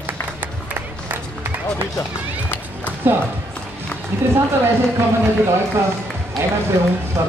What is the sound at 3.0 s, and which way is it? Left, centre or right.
Speech, right.